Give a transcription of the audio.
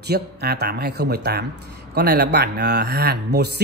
Chiếc A8 2018. Con này là bản Hàn một.